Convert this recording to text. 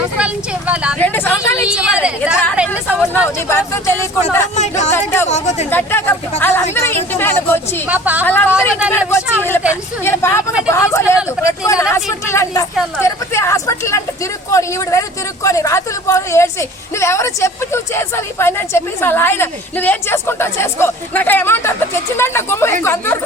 సంవత్సరాల నుంచి ఇవ్వాలి. 2 సంవత్సరాల నుంచి ఇవ్వాలి. ఇద్దరు ఆడపిల్లలతో ఉన్నావు, నీ భర్త తెలియకుండా నువ్వు కట్టావు. కట్టాక వాళ్ళందరూ ఇంటి మీదకి వచ్చి, వాళ్ళందరూ ఇంటి మీదకి వచ్చి వీళ్ళ పాపకు బాగోలేదు, పెట్టుకొని హాస్పిటల్ అంట, తిరుపతి హాస్పిటల్ అంటే తిరుక్కొని, ఈవిడ వెళ్ళి తిరుక్కొని రాత్రులు పోయి ఏడ్చి, నువ్వెవరు చెప్పు నువ్వు చేసావు ఈ పని అని చెప్పేసి వాళ్ళ ఆయన నువ్వేం చేసుకుంటావు చేసుకో, నాకు అమౌంట్ అంత తెచ్చిందంటే నా గుమ్మ ఎక్కువ అంతవరకు.